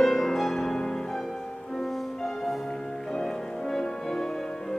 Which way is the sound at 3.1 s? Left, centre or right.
Centre.